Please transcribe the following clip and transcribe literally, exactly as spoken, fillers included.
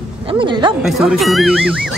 Ano yung love? Ay, sorry, sorry, baby.